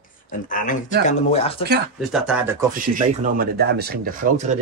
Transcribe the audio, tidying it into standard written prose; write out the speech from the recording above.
Een aanhangertje kan er mooi achter. Ja. Dus dat daar de koffertjes meegenomen, dat daar misschien de grotere.